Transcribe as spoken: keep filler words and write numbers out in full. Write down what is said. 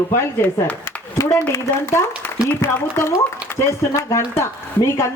రూపాయలు చేశారు. చూడండి, ఇదంతా ఈ ప్రభుత్వము చేస్తున్న ఘనత మీకు.